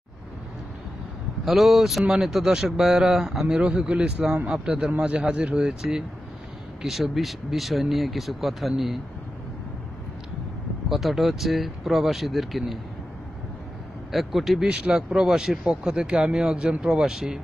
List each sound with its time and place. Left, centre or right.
1.4 s a man's voice: centre
10.9 s speech: centre
14.1 s speech: centre
14.7 s a man's voice: centre